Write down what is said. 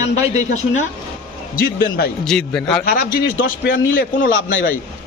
ভাই, দেখা শুনা জিতবেন ভাই। জিতবেন। আর খারাপ জিনিস 10 পেয়ার নিলে কোনো লাভ নাই ভাই।